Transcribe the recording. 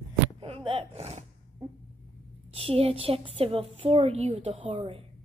She had checked before you the horror.